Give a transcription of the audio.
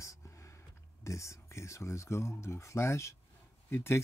This. Okay, so let's go do flash. It takes